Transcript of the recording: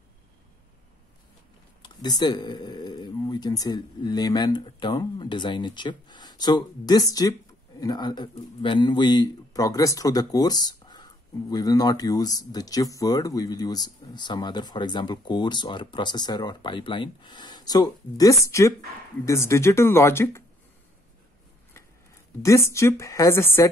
This we can say layman term, design a chip. So this chip, when we progress through the course, we will not use the chip word, we will use some other, for example, cores or processor or pipeline. So this chip, this digital logic, this chip has a set